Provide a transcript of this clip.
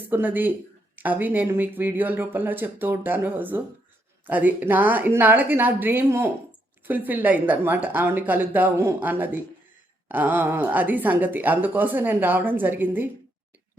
చేసుకున్నది అవి నేను మీకు వీడియోల రూపంలో చెప్తూ ఉంటాను రోజు. అది నా ఇన్నాళ్ళకి నా డ్రీము ఫుల్ఫిల్ అయిందనమాట, ఆవిడని కలుద్దాము అన్నది. అది సంగతి. అందుకోసం నేను రావడం జరిగింది.